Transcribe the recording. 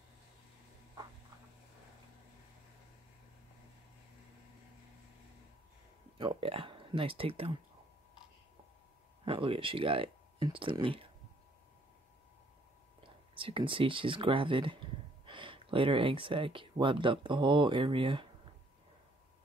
Oh yeah, nice takedown. Oh, look at she got it instantly. As you can see, she's gravid. Laid her egg sac, webbed up the whole area.